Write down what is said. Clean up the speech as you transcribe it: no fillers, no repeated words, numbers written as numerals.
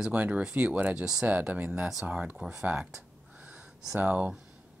Is going to refute what I just said. I mean, that's a hardcore fact. So,